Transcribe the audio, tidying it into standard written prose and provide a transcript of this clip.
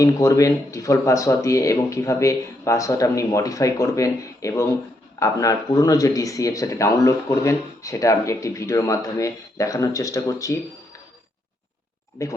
In করবেন default password দিয়ে এবং কিভাবে পাসওয়ার্ড আপনি মডিফাই করবেন এবং আপনার পুরনো যে ডিসিএফ সেটা ডাউনলোড করবেন, সেটা আমি একটি ভিডিওর মাধ্যমে দেখানোর চেষ্টা করছি। দেখুন।